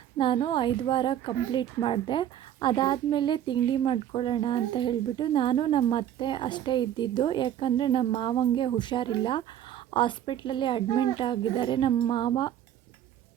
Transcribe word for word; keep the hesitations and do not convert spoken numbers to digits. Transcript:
ನಾನು ಐದು ವಾರ ಕಂಪ್ಲೀಟ್ ಮಾಡಿದೆ. ಅದಾದಮೇಲೆ ತಿಂಡಿ ಮಾಡ್ಕೊಳ್ಳೋಣ ಅಂತ ಹೇಳಿಬಿಟ್ಟು ನಾನು ನಮ್ಮ ಅತ್ತೆ ಅಷ್ಟೇ ಇದ್ದಿದ್ದು. ಯಾಕಂದರೆ ನಮ್ಮ ಮಾವಂಗೆ ಹುಷಾರಿಲ್ಲ, ಹಾಸ್ಪಿಟ್ಲಲ್ಲಿ ಅಡ್ಮಿಂಟ್ ಆಗಿದ್ದಾರೆ ನಮ್ಮ ಮಾವ.